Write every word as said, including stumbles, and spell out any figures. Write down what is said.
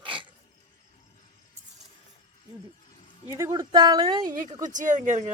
இது இது கொடுத்தாலும் ஈக்கு குச்சியே இங்க இருங்க.